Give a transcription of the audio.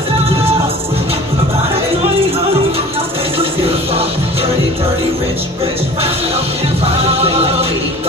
Dirty, dirty, rich, rich.